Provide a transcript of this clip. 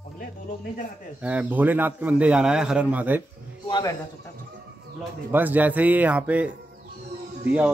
भोलेनाथ के मंदिर जाना है, हर हर महादेव। बस जैसे ही यहाँ पे दिया।